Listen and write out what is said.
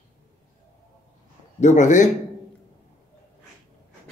Deu para ver?